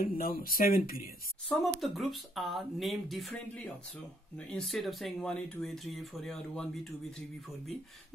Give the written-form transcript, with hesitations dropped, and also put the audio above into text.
Now 7 periods. Some of the groups are named differently also. Instead of saying 1A, 2A, 3A, 4A or 1B, 2B, 3B, 4B,